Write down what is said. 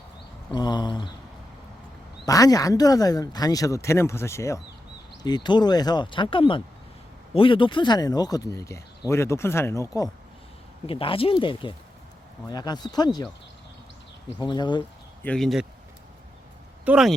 많이 안 돌아다니셔도 되는 버섯이에요. 이 도로에서 잠깐만, 오히려 높은 산에는 없거든요. 이게 오히려 높은 산에는 없고 이렇게 낮은데 이렇게 약간 스펀지요. 보면 여기 이제 또랑이.